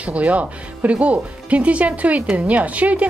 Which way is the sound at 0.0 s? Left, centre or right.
Right.